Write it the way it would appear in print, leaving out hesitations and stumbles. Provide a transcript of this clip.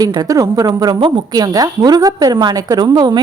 அப்படின்றது ரொம்ப ரொம்ப ரொம்ப முக்கியங்க. முருகப்பெருமானுக்கு ரொம்பவுமே